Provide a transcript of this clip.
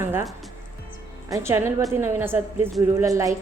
सांगा. आणि चॅनलवरती नवीन असाल, प्लीज व्हिडिओला लाईक.